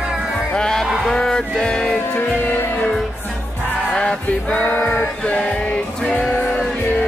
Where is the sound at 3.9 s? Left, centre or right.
Centre.